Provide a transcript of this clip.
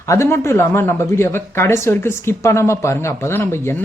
அது மட்டும் இல்லாமல் நம்ம வீடியோவை கடைசி வரைக்கும் ஸ்கிப் பண்ணாமல் பாருங்க. அப்பதான் நம்ம என்ன